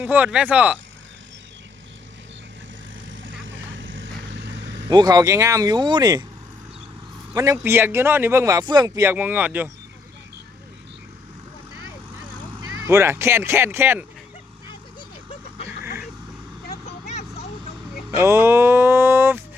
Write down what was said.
โพดแม่ซ้อ ภูเขาแกงามอยู่นี่ มันยังเปียกอยู่เนาะนี่ เบิ่งว่าเฟืองเปียกมองงอดอยู่ พู้นน่ะ แค้น แค้น แค้น โอ้